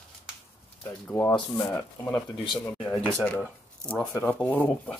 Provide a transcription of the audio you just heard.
That gloss matte. I'm gonna have to do something. Yeah, I just had to rough it up a little, but.